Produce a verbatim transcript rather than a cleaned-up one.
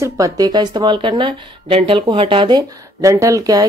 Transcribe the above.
सिर्फ पत्ते का इस्तेमाल करना है, डंठल को हटा दें। डंठल क्या है।